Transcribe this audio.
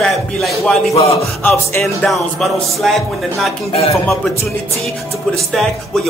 Rap be like Wally B, ups and downs, but don't slack when the knocking be from opportunity to put a stack where your